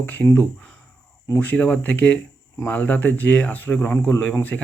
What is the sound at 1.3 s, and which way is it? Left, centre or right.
Speech, left.